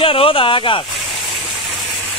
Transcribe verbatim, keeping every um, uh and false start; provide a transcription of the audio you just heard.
روز آیا کر۔